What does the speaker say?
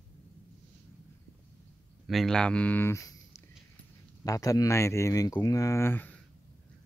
Mình làm đa thân này thì mình cũng.